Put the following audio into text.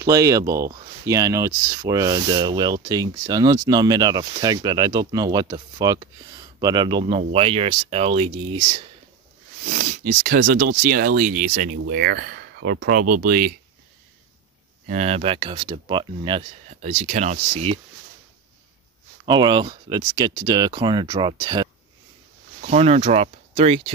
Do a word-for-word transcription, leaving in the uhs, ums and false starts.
Playable. Yeah, I know it's for uh, the whale things. I know it's not made out of tech, but I don't know what the fuck. But I don't know why there's L E Ds. It's 'cause I don't see L E Ds anywhere. Or probably uh, back off the button, as, as you cannot see. Oh well, let's get to the corner drop test. Corner drop, three, two.